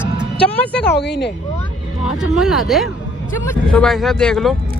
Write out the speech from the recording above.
चम्मच से खाओगे इन्हें? हाँ चम्मच ला दे। चम्मच। तो भाई साहब देख लो।